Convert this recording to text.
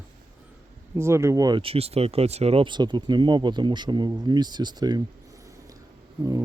Заливаю. Чиста акація, рапса тут нема, тому що ми в місті стоїмо.